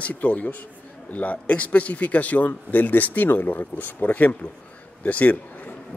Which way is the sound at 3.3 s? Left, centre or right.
Left.